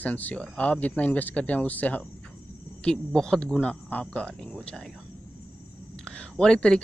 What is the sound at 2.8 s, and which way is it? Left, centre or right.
Speech, centre.